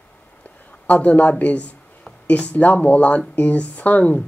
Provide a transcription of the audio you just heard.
Adına biz İslam olan insan.